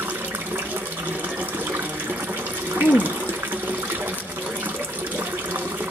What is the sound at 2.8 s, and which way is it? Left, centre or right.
Water, right.